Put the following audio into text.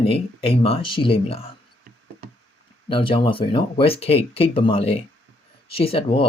နေအိမ်မှာရှိလိမ့်မလား။နောက်ကြောင်းမှာဆိုရင်တော့ Where's Kate? Kate ဘယ်မှာလဲ။ She's at work.